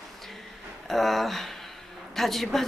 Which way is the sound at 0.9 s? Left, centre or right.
Centre.